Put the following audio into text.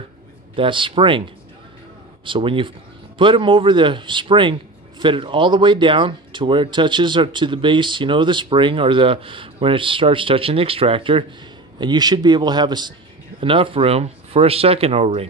That spring. So when you put them over the spring, fit it all the way down to where it touches or to the base, you know, the spring or the when it starts touching the extractor, and you should be able to have enough room for a second O-ring.